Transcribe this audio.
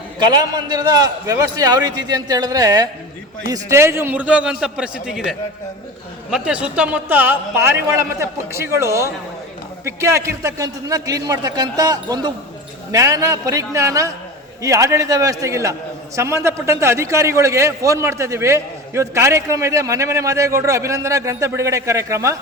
ಕಲಾಮಂದಿರದ ವ್ಯವಸ್ಥೆ ಯಾವ ರೀತಿ ಇದೆ ಅಂತ ಹೇಳಿದ್ರೆ, ಈ ಸ್ಟೇಜು ಮುರಿದೋಗಂಥ ಪರಿಸ್ಥಿತಿಗಿದೆ. ಮತ್ತು ಸುತ್ತಮುತ್ತ ಪಾರಿವಾಳ ಮತ್ತು ಪಕ್ಷಿಗಳು ಪಿಕ್ಕೆ ಹಾಕಿರ್ತಕ್ಕಂಥದ್ದನ್ನ ಕ್ಲೀನ್ ಮಾಡ್ತಕ್ಕಂಥ ಒಂದು ಜ್ಞಾನ ಪರಿಜ್ಞಾನ ಈ ಆಡಳಿತ ವ್ಯವಸ್ಥೆಗಿಲ್ಲ. ಸಂಬಂಧಪಟ್ಟಂಥ ಅಧಿಕಾರಿಗಳಿಗೆ ಫೋನ್ ಮಾಡ್ತಾ ಇದ್ದೀವಿ. ಇವತ್ತು ಕಾರ್ಯಕ್ರಮ ಇದೆ, ಮನೆ ಮನೆ ಮಾದೇಗೌಡರು ಅಭಿನಂದನಾ ಗ್ರಂಥ ಬಿಡುಗಡೆ ಕಾರ್ಯಕ್ರಮ.